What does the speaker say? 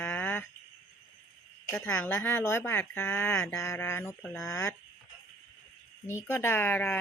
กระถางละ500 บาทค่ะ ดารานพรัตน์ นี้ก็ดารา